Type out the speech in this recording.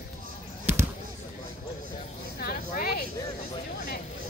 She's not afraid. She's just doing it.